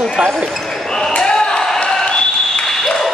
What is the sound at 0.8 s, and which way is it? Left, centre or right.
Speech, centre.